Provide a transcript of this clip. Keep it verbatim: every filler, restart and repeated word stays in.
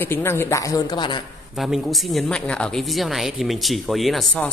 Cái tính năng hiện đại hơn các bạn ạ. Và mình cũng xin nhấn mạnh là ở cái video này thì mình chỉ có ý là so.